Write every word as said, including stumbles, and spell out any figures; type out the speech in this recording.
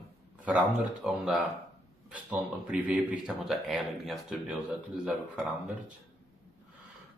Veranderd omdat er stond een privébericht, dat moet dat eigenlijk niet als thumbnail zetten, dus dat heb ik veranderd.